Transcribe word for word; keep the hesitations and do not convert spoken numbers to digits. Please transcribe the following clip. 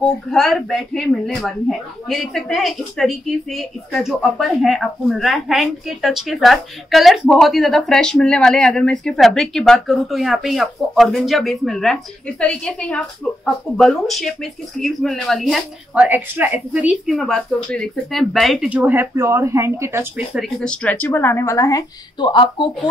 घर बैठे मिलने वाली है। ये देख सकते हैं इस तरीके से इसका जो अपर है आपको मिल रहा है हैंड के टच के साथ। कलर्स बहुत ही ज्यादा फ्रेश मिलने वाले हैं। अगर मैं इसके फैब्रिक की बात करूं तो यहाँ पे आपको ऑर्गेंजा बेस मिल रहा है। इस तरीके से यहाँ आपको बलून शेप में इसकी स्लीव्स मिलने वाली है। और एक्स्ट्रा एसेसरीज की मैं बात करूँ तो ये देख सकते हैं बेल्ट जो है प्योर हैंड के टच पे इस तरीके से स्ट्रेचेबल आने वाला है, तो आपको।